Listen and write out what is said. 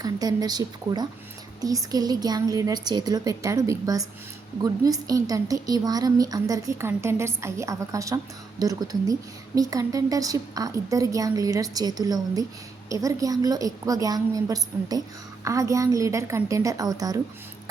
Contendership కూడా తీసుకెళ్లి gang leaders చేతిలో పెట్టాడు big boss. Good news ఏంటంటే ఈ వారం మీ అందరికీ కంటెండర్స్ అయ్యే అవకాశం దొరుకుతుంది. మీ కంటెండర్షిప్ ఆ ఇద్దరు గ్యాంగ్ లీడర్స్ చేతుల్లో ఉంది. ఎవరి గ్యాంగ్లో ఎక్కువ గ్యాంగ్ మెంబర్స్ ఉంటే ఆ gang leader contender అవుతారు.